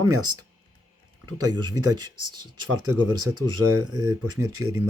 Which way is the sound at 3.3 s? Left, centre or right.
Right.